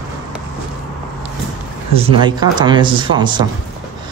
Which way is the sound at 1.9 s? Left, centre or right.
Centre.